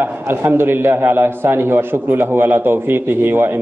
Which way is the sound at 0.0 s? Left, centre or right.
Right.